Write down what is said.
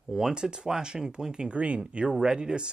Once it's flashing blinking green, you're ready to